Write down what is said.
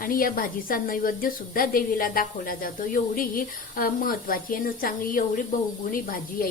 आणि या भाजीचा नैवेद्य सुद्धा देवीला दाखवला जातो. एवढी ही महत्वाची आणि चांगली, एवढी बहुगुणी भाजी आहे.